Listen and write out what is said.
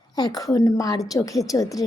এখন মার চোখে চৈত্রের।